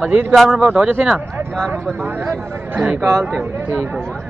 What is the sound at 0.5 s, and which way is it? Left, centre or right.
Speech, centre.